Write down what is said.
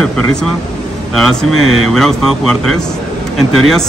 Perrísima. La verdad sí me hubiera gustado jugar 3. En teoría.